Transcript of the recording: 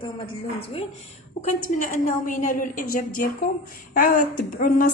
هذا اللون زوين، وكنتمنى انهم ينالوا الإعجاب ديالكم. عاود تبعوا.